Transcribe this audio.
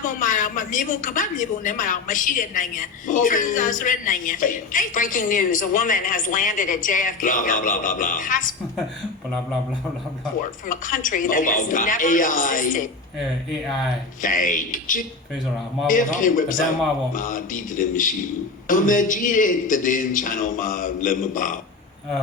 ပုံမှာတော့မှမြေပုံကမ္ဘာမြေပုံထဲမှာတော့မရှိတဲ့နိုင်ငံ မဟုတ်ဘူး။ Trans ဆိုတဲ့နိုင်ငံ Fake. အဲ့ Breaking news, a woman has landed at JFK Blah, blah, blah, blah, blah. Passport bla bla bla bla bla. from a country that has never AI. existed. အဲ AI Fake. ဖေးဆိုတာအမှားပေါ့နော် AFK website အတမ်းမှားပေါ့။ မှာဒီသတင်းမရှိဘူး။နာမည်ကြီးတဲ့သတင်း channel မှာလည်းမပါ။ အဲ။